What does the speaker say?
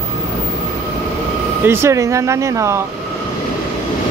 1403单电筒。